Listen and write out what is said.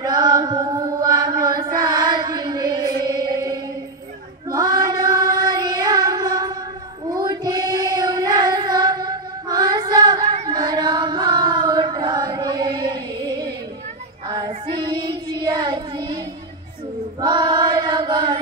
ରହୁ ଆମ ସାଥିରେ। ମନରେ ଆମ ଉଠେ ଉଲ୍ଲାସ, ହସ ନରମ ଓଠରେ। ଆସିଛି ଆଜି ଶୁଭ।